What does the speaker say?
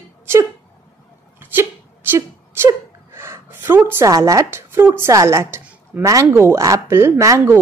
Chick, chick, chick, chick. Fruit salad, fruit salad. Mango, apple, mango.